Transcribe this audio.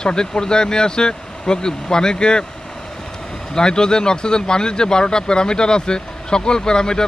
সঠিক পর্যায়ে নিয়ে আসে, পানিকে নাইট্রোজেন, অক্সিজেন, পানির যে 12টা প্যারামিটার আছে সকল প্যারামিটার।